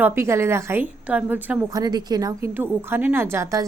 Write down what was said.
টপিক্যালে দেখাই। তো আমি বলছিলাম ওখানে দেখিয়ে নাও, কিন্তু ওখানে না যাতা।